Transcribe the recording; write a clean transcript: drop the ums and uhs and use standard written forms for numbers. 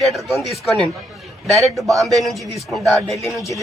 తో తీసుకొని నేను డైరెక్ట్ బాంబే నుంచి తీసుకుంటా, ఢిల్లీ నుంచి.